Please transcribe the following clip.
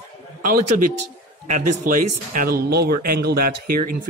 A little bit at this place at a lower angle that here in